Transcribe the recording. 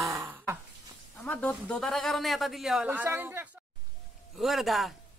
আমাৰ দুটাৰ কাৰণে এটা দিলে হ'ল। পইচা কিন্তু 100। অ দাদা।